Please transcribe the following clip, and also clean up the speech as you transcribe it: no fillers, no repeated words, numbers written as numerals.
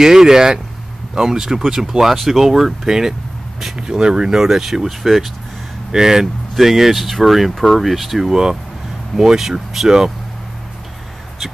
ADAT, I'm just going to put some plastic over it and paint it. You'll never know that shit was fixed. And thing is, it's very impervious to moisture. So it's a